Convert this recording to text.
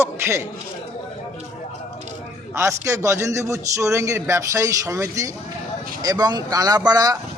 লক্ষ্যে আজকে গজেন্দ্রপুর চৌরঙ্গীর ব্যবসায়ী সমিতি এবং কানাপাড়া